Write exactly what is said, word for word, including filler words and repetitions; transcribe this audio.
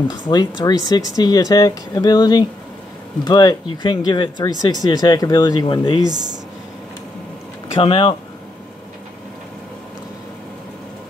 Complete three sixty attack ability, but you couldn't give it three sixty attack ability when these come out.